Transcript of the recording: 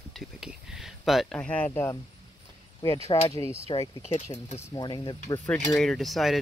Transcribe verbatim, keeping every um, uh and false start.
Too picky. But I had, um, we had tragedy strike the kitchen this morning. The refrigerator decided